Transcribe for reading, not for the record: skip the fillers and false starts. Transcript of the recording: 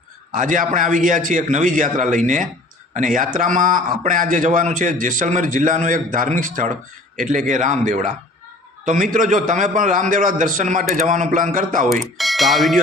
આજે આપણે આવી ગયા છીએ એક નવી જ યાત્રા લઈને અને યાત્રામાં આપણે આજે જવાનું છે જેસલમેર જિલ્લાનું એક ધાર્મિક સ્થળ એટલે કે રામદેવરા. તો મિત્રો, જો તમે પણ રામદેવરા દર્શન માટે જવાનો પ્લાન કરતા હોય તો આ વિડીયો